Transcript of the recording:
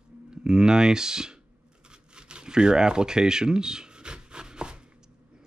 Nice for your applications.